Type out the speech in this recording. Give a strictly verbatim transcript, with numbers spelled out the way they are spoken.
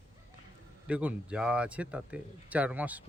দেখুন, যা আছে তাতে চার মাস।